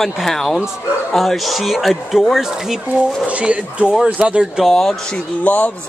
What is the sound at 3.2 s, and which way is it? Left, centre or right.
Speech, right.